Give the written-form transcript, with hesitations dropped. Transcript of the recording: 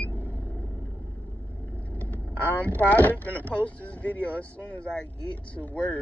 I'm probably finna post this video as soon as I get to work.